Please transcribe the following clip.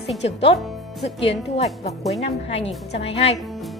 Sinh trưởng tốt, dự kiến thu hoạch vào cuối năm 2022.